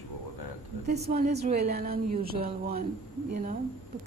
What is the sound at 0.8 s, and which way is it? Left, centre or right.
A woman's voice, centre.